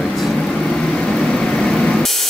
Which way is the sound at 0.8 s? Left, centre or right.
Centre.